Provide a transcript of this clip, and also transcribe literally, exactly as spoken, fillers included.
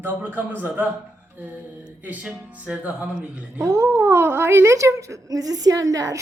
Dabrukamızla da e, eşim Sevda Hanım ilgileniyor. Oo, ailece müzisyenler.